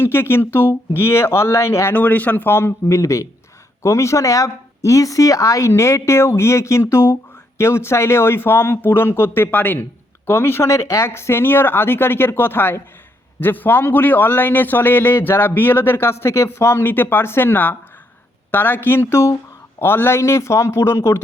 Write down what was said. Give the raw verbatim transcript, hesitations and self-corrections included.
লিঙ্কে কিন্তু গিয়ে online enumeration form মিলবে। Commission app ECI নেটেও গিয়ে কিন্তু কেউ চাইলে ওই ফর্ম পূরণ করতে পারেন। কমিশনের এক সিনিয়র আধিকারিকের কথায় যে ফর্মগুলি অনলাইনে চলে এলে যারা বিএলওদের কাছ থেকে ফর্ম নিতে পারছেন না, তারা কিন্তু অনলাইনে ফর্ম পূরণ করতে।